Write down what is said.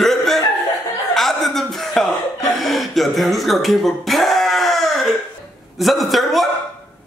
Dripping after the bell. Yo, damn, this girl came prepared. Is that the third one?